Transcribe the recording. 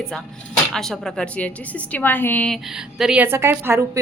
अशा प्रकारची याची सिस्टीम आहे. तर याचा काय फार उपयोग.